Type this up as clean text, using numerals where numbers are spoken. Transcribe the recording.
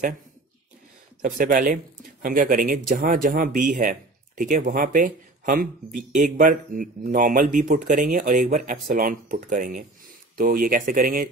सबसे पहले हम क्या करेंगे, जहां जहां b है, ठीक है, वहां पे हम एक बार normal b put करेंगे और एक बार एप्सिलॉन पुट करेंगे। तो ये कैसे करेंगे?